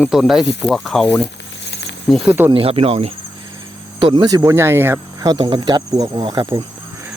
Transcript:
ต้นใดที่ปลวกเขานี่ นี่คือต้นนี้ครับพี่น้องนี่ ต้นมันสิบ่ใหญ่ครับเราต้องกำจัดปลวกออกครับผม